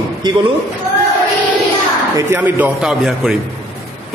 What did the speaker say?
কি ক'লো? এতিয়া আমি 10টা অভ্যাস কৰিম।